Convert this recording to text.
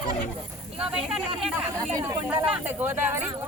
Godavari.